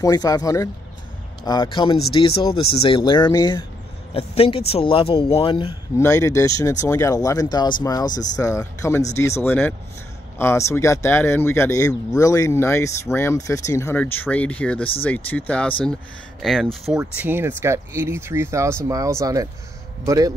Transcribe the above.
2500 Cummins diesel. This is a Laramie. I think it's a level 1 night edition. It's only got 11,000 miles. It's Cummins diesel in it. So we got that in. We got a really nice Ram 1500 trade here. This is a 2014. It's got 83,000 miles on it, but it